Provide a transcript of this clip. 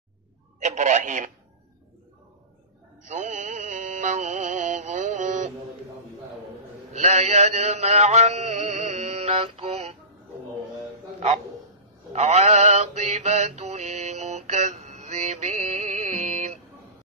إبراهيم. ثم انظروا ليجمعنكم عاقبة المكذبين.